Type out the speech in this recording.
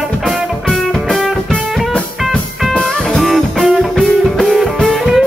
(no speech)